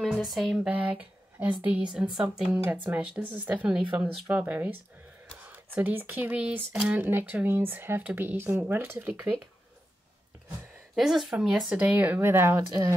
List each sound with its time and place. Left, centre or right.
0.0 s a sound: centre
0.7 s speech: centre
2.6 s speech: right
7.0 s speech: right
11.0 s a sound: centre
11.3 s speech: centre; by 12.5 s right